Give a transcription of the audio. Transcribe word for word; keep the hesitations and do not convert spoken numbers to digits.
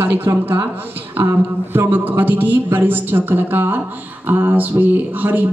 कार्यक्रमका प्रमुख अतिथि वरिष्ठ कलाकार श्री हरि।